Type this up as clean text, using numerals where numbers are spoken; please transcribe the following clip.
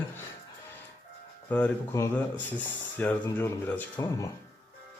Bari bu konuda siz yardımcı olun birazcık, tamam mı?